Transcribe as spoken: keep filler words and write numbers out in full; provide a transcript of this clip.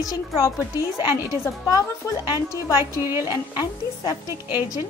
Properties, and it is a powerful antibacterial and antiseptic agent.